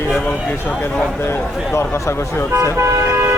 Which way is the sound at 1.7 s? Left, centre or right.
Left.